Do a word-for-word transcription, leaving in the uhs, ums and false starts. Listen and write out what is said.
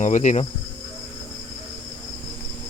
Mga buddy, no?